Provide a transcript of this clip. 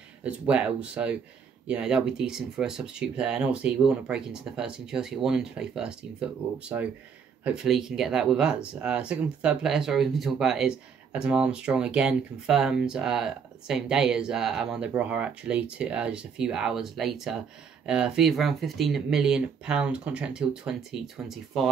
as well. So, you know, that'll be decent for a substitute player. And obviously, we want to break into the first team. Chelsea want him to play first team football. So hopefully he can get that with us. Third player, sorry, we're going to talk about is Adam Armstrong, again confirmed same day as Armando Broja, actually, just a few hours later. Fee of around £15 million, contract until 2025.